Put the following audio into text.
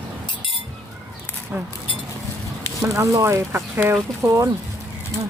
มันอร่อยผักแพรวทุกคน